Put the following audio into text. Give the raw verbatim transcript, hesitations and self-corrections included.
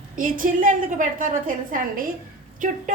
ఈ చిల్లు ఎందుకు పెడతారో తెలుసా అండి? చుట్టూ.